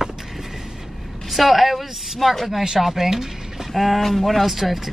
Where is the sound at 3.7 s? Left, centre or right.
Centre.